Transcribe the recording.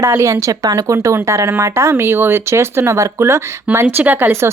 అని చెప్పి అనుకుంటూ ఉంటారనమాట. మీరు చేస్తున్న వర్క్లో మంచిగా కలిసి.